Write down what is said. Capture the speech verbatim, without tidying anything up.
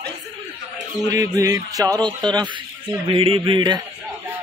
पूरी भीड़, चारों तरफ भीड़ ही भीड़ है।